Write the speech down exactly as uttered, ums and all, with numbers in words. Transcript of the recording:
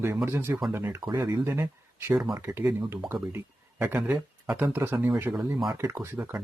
Emergency fund ಅನ್ನು ಇಟ್ಕೊಳ್ಳಿ. ಅದು ಇಲ್ಲದೇನೆ ಶೇರ್ ಮಾರ್ಕೆಟ್ಗೆ ನೀವು ಧುಮುಕಬೇಡಿ. ಯಾಕಂದ್ರೆ ಅತಂತ್ರ ಸನ್ನಿವೇಶಗಳಲ್ಲಿ ಮಾರ್ಕೆಟ್ ಕುಸಿತ.